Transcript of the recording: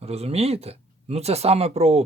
Розумієте? Ну, це саме про.